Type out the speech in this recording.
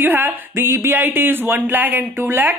You have the EBIT is 1 lakh and 2 lakh.